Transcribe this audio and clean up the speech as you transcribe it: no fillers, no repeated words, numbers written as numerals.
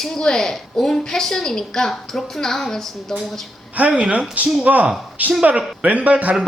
친구의 own passion이니까 그렇구나 하면서 넘어가죠. 하영이는 친구가 신발을 왼발 다른.